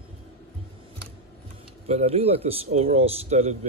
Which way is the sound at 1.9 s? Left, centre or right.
Right.